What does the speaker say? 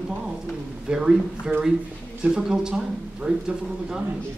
Involved in a very, very difficult time, very difficult economy.